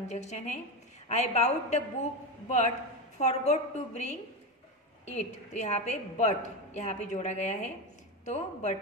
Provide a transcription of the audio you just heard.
Conjunction है। I bought the book but forgot to bring it, तो यहाँ पे बट यहाँ पे जोड़ा गया है, तो बट।